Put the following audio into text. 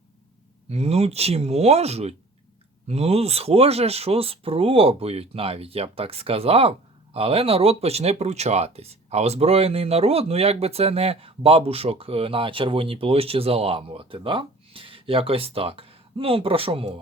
Ну, чи можуть? Ну, схоже, що спробують навіть, я б так сказав. Але народ почне пручатись. А озброєний народ, ну, якби це не бабушок на Червоній площі заламувати, да? Якось так. Ну, про що мова?